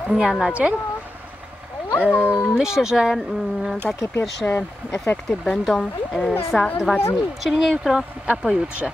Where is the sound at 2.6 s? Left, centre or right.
Centre.